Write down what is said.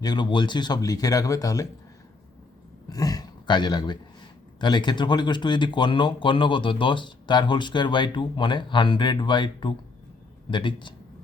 যেগুলো বলছি সব লিখে রাখবে, তাহলে কাজে লাগবে। তাহলে ক্ষেত্রফল ইকুয়ালস টু যদি কর্ণ, কর্ণ কত? 10, তার whole square by two, মানে 100 by 2, that is.